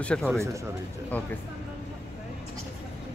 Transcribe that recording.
സുവിശേഷം അറിയിച്ചു. ഓക്കെ.